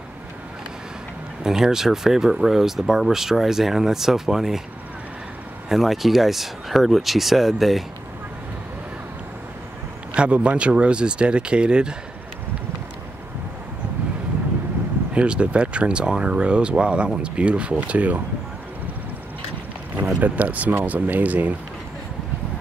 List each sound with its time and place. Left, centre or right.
1.4 s speech: centre
5.7 s speech: centre
10.1 s speech: right
15.1 s speech: right
20.2 s speech: right